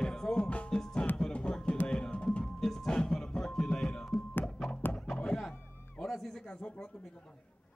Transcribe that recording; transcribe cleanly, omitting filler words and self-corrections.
Cansó. It's time for the percolator. It's time for the percolator. Oiga, ahora sí se cansó pronto, mi compa.